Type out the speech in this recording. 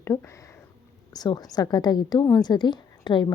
So ಸಖತ್ತಾಗಿತ್ತು, ಒಂದು ಸತಿ try ಮಾಡಿ.